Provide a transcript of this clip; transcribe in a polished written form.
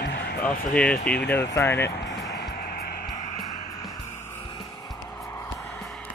Also here, so you would never find it.